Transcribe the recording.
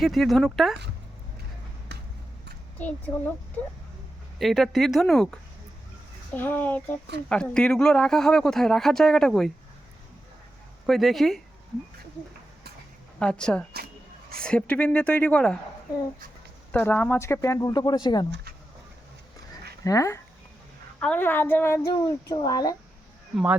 কি তীর ধনুকটা? তীর ধনুকটা। এইটা তীর ধনুক? হ্যাঁ, এটা তীর। আর তীরগুলো রাখা হবে কোথায়? রাখার জায়গাটা কই? কই দেখি। আচ্ছা, সেফটি পিন দিয়ে তৈরি করা। তা রাম আজকে প্যান্ট উল্টো পড়েছে কেন? হ্যাঁ, আবার মাঝে মাঝে উল্টো পারে। মাঝে।